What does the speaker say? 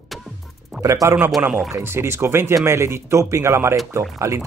Preparo una buona moka, inserisco 20 ml di topping all'amaretto all'interno.